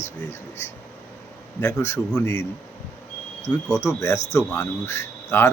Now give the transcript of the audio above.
বেশ বেশ। দেখো শুভনীল, তুমি কত ব্যস্ত মানুষ, তার।